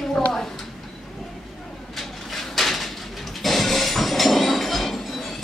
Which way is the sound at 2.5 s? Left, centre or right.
Centre.